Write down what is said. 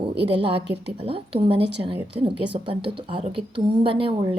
ಇದೆಲ್ಲ ಹಾಕಿರ್ತೀವಲ್ಲ, ತುಂಬಾ ಚೆನ್ನಾಗಿರುತ್ತೆ. ನುಗ್ಗೆ ಸೊಪ್ಪಂತೂ ಆರೋಗ್ಯಕ್ಕೆ ತುಂಬಾ ಒಳ್ಳೆಯದು.